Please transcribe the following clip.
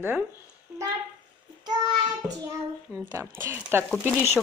Да? Да. Да. Так, купили еще.